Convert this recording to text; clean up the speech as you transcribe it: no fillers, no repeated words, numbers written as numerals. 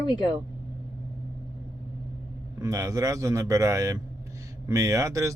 We go. Да, зразу набирає мій адрес.